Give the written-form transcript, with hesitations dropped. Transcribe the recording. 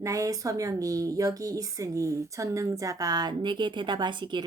나의 소명이 여기 있으니 전능자가 내게 대답하시기를.